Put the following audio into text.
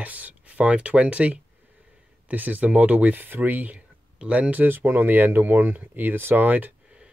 S520. This is the model with three lenses, one on the end and one either side.